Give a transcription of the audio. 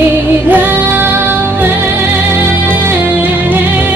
Away.